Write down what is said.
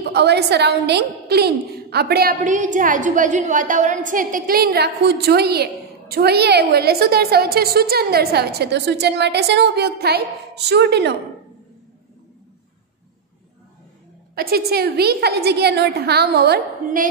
Our surrounding clean. આપણે આપણી જે આજુબાજુનું વાતાવરણ છે તે ક્લીન રાખવું જોઈએ. જોઈએ એવું એટલે શું દર્શાવે છે? સૂચન દર્શાવે છે. તો સૂચન માટે શેનો ઉપયોગ થાય? શુડનો. પછી છે, વી ખાલી જગ્યા not harm our.